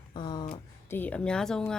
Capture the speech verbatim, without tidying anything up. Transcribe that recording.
အာဒီအများဆုံးက။